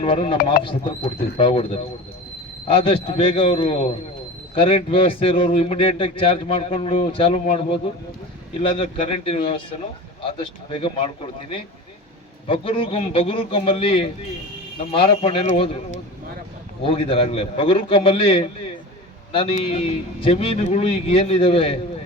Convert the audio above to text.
ನಮ್ಮ ಆಫೀಸ್ ಹತ್ರ ಕೊಡ್ತೀವಿ ಪಾವಗಡದಲ್ಲಿ. ಆದಷ್ಟು ಬೇಗ ಅವರು ಕರೆಂಟ್ ವ್ಯವಸ್ಥೆ ಇರೋರು ಇಮಿಡಿಯೇಟಾಗಿ ಚಾರ್ಜ್ ಮಾಡಿಕೊಂಡು ಚಾಲು ಮಾಡ್ಬೋದು. ಇಲ್ಲಾಂದ್ರೆ ಕರೆಂಟಿನ ವ್ಯವಸ್ಥೆನೂ ಆದಷ್ಟು ಬೇಗ ಮಾಡ್ಕೊಡ್ತೀನಿ. ಬಗರುಕಮ್ಮಲ್ಲಿ ನಮ್ಮ ಮಾರಪ್ಪಣ್ಣೆಲ್ಲ ಹೋಗಿದ್ದಾರೆ ಆಗಲೇ. ಬಗರುಕಮ್ಮಲ್ಲಿ ನಾನು ಈ ಜಮೀನುಗಳು ಈಗ ಏನಿದಾವೆ.